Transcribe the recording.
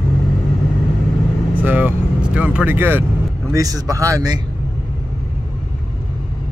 So it's doing pretty good. And Lisa's behind me.